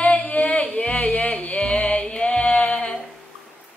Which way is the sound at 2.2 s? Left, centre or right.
Left.